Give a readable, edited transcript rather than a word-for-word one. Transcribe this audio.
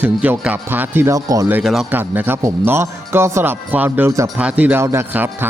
ถึงเกี่ยวกับ part ที่แล้วก่อนเลยกันแล้วกันนะครับผมเนาะก็สลับความเดิมจาก part ที่แล้วนะครับ